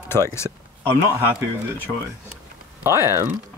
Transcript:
To like. I'm not happy with your choice. I am.